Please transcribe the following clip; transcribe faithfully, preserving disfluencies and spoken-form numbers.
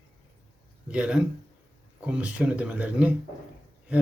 Gelen komisyon ödemelerini.